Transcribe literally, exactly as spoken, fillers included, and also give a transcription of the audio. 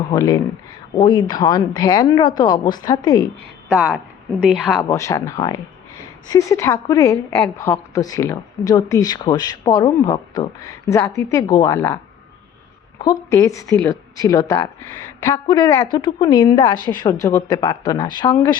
হলেন। ওই ধন ধ্যানরত অবস্থাতেই তার দেহাবসান হয়। শ্রী শ্রী ঠাকুরের এক ভক্ত ছিল, জ্যোতিষ ঘোষ, পরম ভক্ত, জাতিতে গোয়ালা। খুব তেজ ছিল ছিল তার। ঠাকুরের এতটুকু নিন্দা সে সহ্য করতে পারত না। সঙ্গে।